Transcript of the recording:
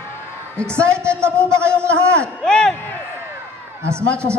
Excited na po ba kayong lahat? As much as